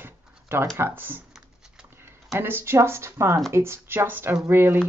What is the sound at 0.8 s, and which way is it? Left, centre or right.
Speech, right.